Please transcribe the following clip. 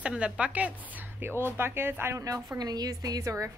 Some of the buckets, the old buckets, I don't know if we're gonna use these or if